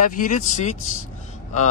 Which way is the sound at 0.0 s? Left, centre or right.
Centre.